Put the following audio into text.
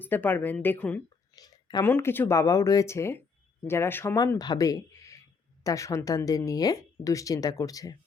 বুঝতে পারবেন। দেখুন, এমন কিছু বাবাও রয়েছে যারা সমানভাবে তার সন্তানদের নিয়ে দুশ্চিন্তা করছে।